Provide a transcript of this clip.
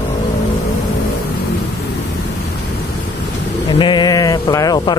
Ini flyover.